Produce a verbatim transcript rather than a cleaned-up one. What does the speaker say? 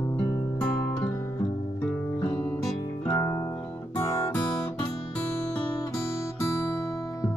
(no speech)